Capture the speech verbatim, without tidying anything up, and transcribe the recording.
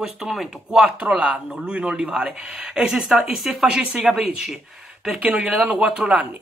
Questo momento quattro l'anno, lui non li vale. E se, sta, e se facesse i capricci, perché non gliene danno quattro l'anno?